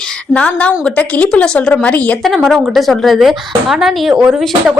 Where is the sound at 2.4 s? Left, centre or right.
Centre.